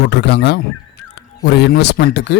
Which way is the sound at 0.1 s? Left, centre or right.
Left.